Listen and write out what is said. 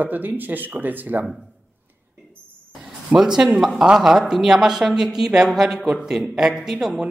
ততদিন শেষ করেছিলাম। বলছেন, আহা, তিনি আমার সঙ্গে কি ব্যবহারই করতেন, একদিনও মনে।